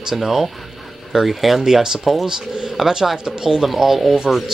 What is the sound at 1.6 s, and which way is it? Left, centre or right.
Speech, centre.